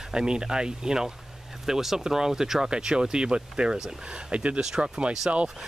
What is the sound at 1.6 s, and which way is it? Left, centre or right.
Speech, centre.